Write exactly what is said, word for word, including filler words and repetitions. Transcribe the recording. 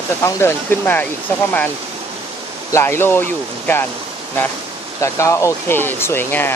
จะต้องเดินขึ้นมาอีกสักประมาณ หลายโลอยู่เหมือนกันนะ แต่ก็โอเคสวยงาม